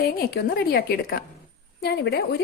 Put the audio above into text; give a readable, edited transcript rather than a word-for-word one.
തേങ്ങയൊക്കെ ഒന്ന് റെഡിയാക്കി എടുക്കാം. ഞാനിവിടെ ഒരു